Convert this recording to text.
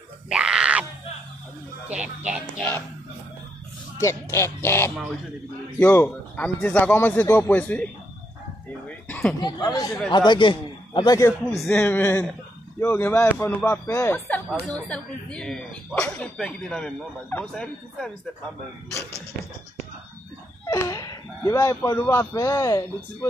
Kèt, kèt, kèt. Kèt, kèt, kèt. Yo, amitye sa kòmanse twò pwès wi. Antanke kouzen, man. Yo, gen bagay fò nou pa fè. On sèl kouzen, on sèl kouzin. Pa bezwen pè kite nan menm non, baz. Bon, sèvis, tout sèvis tèt m ap bay pou. Gen bagay fò nou pa fè. Nou sipoze.